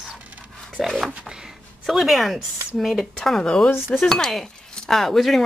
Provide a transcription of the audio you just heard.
Exciting. Silly Bandz, made a ton of those. This is my Wizarding